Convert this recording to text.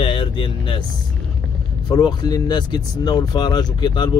ديال الناس. في الوقت اللي الناس كيتسناو الفرج وكيطالبوا.